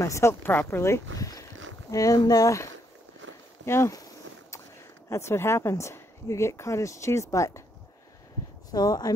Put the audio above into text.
Myself properly. And yeah, that's what happens. You get cottage cheese butt. So I'm